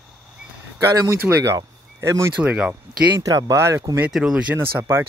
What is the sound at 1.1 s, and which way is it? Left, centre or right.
Speech, right.